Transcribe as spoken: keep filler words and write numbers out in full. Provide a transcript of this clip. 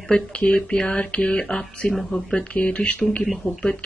के, प्यार के, आपसी मोहब्बत के, रिश्तों की मोहब्बत।